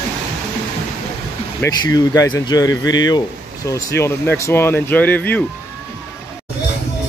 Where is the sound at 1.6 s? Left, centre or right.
Centre.